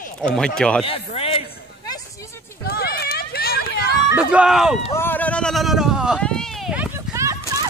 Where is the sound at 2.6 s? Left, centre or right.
Left.